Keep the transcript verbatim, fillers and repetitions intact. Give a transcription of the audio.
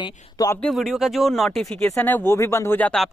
तो आपके वीडियो का जो नोटिफिकेशन है वो भी बंद हो जाता है।